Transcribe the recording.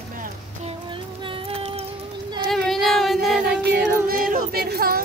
Every now and then I get a little bit hungry.